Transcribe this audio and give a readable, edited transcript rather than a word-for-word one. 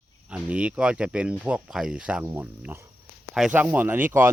อันนี้ก็จะเป็นพวกไผ่ซางหม่นเนาะไผ่ซางหม่นอันนี้กอ